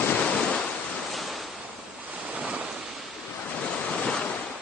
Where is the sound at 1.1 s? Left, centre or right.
Centre.